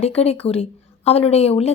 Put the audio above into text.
அடிக்கடி கூறி அவளுடைய உள்ள.